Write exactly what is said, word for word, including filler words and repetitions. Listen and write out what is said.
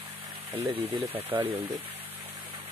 നല്ല രീതിയിൽ തക്കാളിയുണ്ട്.